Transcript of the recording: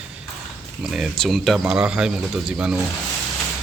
মানে চুনটা মারা হয় মূলত জীবাণু।